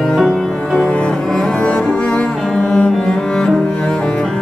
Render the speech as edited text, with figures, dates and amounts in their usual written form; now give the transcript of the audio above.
(no speech)